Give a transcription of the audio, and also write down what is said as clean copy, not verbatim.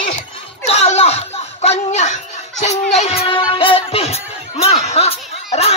चल कन्या सिंहै देवी महा।